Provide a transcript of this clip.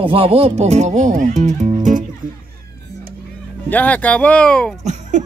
Por favor, por favor. Ya se acabó.